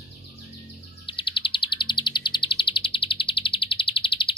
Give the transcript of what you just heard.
(no speech)